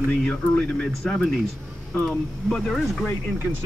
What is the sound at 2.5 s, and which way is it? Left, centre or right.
Speech, centre.